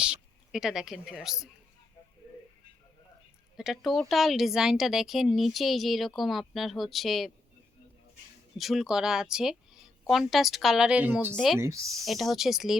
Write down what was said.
এটা দেখেন ভিউয়ার্স, এটা টোটাল ডিজাইনটা দেখেন, নিচেই যে এরকম আপনার হচ্ছে ঝুল করা আছে কন্ট্রাস্ট কালারের মধ্যে। এটা হচ্ছে স্লিভ।